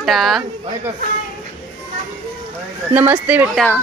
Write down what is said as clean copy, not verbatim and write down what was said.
बेटा नमस्ते बेटा।